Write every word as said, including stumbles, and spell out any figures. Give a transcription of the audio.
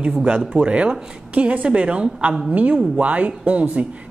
Divulgado por ela, que receberão a M I U I onze.